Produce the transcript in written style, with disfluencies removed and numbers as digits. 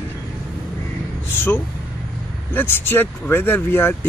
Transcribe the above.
So let's check whether we are